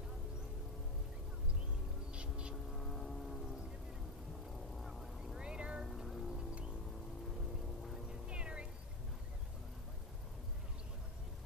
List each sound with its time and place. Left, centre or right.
2.1 s a sound: centre
2.7 s vehicle: centre
4.7 s vehicle: centre
5.4 s cat: centre
5.9 s music: centre
6.3 s music: centre
8.1 s a sound: centre